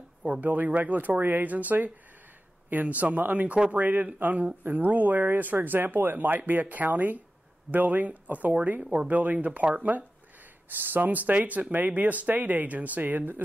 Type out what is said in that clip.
or building regulatory agency. In some unincorporated and rural areas, for example, it might be a county building authority or building department. Some states, it may be a state agency. And